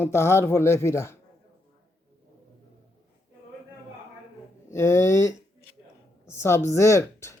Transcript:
তাহার ফলে ফিরা। এই সাবজেক্ট।